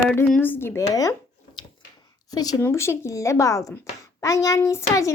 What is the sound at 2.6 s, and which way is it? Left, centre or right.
Speech, left.